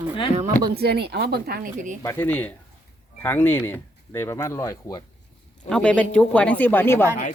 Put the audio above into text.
เอามาเบิ่งเสื้อนี่เอามาเบิ่งทางนี่พี่ดิ บัดที่นี่ ถังนี่นี่ได้ประมาณ100ขวด เอาไปบรรจุขวดจังซี่บ่นี่บ่ ขาย